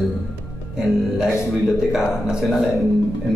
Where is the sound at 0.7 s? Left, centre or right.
Centre.